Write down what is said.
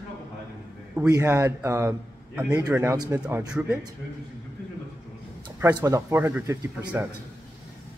We had a major announcement on TrueBit. Price went up 450%.